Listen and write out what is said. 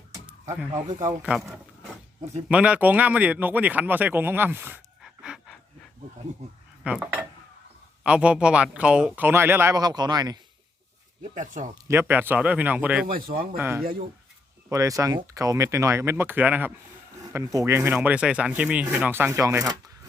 พักเอาคือเก่า ครับ มันสิ เมืองเนื้อกงงามมันดินกมันดิขันบ่ใส่กรงงาม บ่ขัน ๆครับ เอาพอบาดเขาน้อยเหลือหลายบ่ครับเขาน้อยนี่ เหลือ8 ศอก เหลือ8 ศอกด้วยพี่น้องผู้ใด ต้องไว้สองมันเหลืออยู่ ผู้ใดสั่งเขาเม็ดน้อยๆเม็ดมะเขือนะครับเป็นปลูกเองพี่น้องบ่ได้ใส่สารเคมีพี่น้องสั่งจองเลยครับ